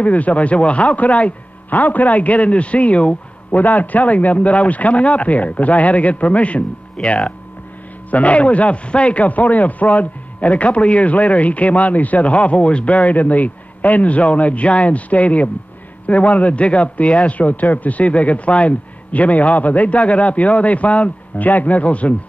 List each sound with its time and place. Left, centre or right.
0.0 s speech: left